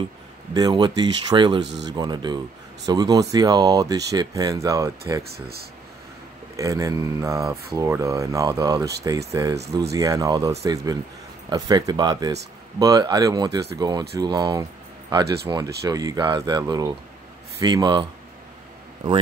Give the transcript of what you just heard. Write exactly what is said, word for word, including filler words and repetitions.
Than what these trailers is gonna do. So we're gonna see how all this shit pans out in Texas and in uh, Florida and all the other states that is Louisiana, all those states been affected by this. But I didn't want this to go on too long. I just wanted to show you guys that little FEMA.